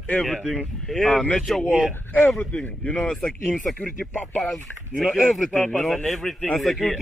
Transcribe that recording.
Everything, nature walk, everything. You know, it's like in security purpose, you know, everything, you know, and everything. And security.